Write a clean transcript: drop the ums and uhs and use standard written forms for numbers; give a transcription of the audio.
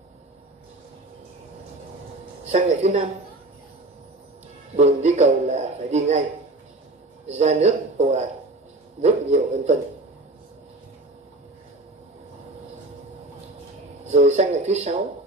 Sang ngày thứ năm, buồn đi cầu là phải đi ngay, ra nước ồ ạt, nước nhiều hơn phân. Rồi sang ngày thứ sáu.